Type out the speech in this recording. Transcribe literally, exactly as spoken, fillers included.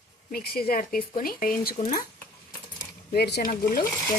Mixie jar తీసుకొని వేయించుకున్న వేరుశనగ గుళ్ళు.